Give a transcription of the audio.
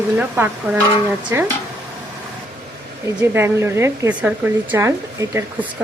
এগুলো পাক করা হয়ে গেছে। এই যে ব্যাঙ্গালোরের কেশরকলি চাল, এটার খুচকা।